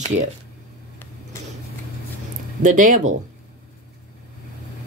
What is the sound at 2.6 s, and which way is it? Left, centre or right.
Speech, right.